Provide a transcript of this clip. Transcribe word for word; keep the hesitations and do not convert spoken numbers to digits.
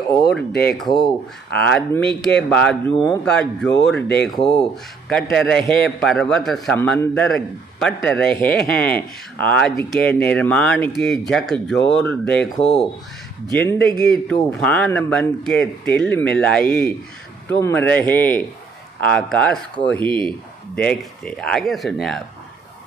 और देखो, आदमी के बाजुओं का जोर देखो, कट रहे पर्वत समंदर पट रहे हैं, आज के निर्माण की झकझोर देखो। जिंदगी तूफान बन के तिल मिलाई, तुम रहे आकाश को ही देखते। आगे सुने आप।